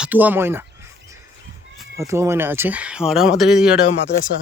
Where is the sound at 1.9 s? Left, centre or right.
Centre.